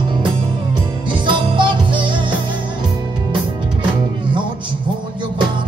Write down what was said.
Io so' pazzo e oggi voglio.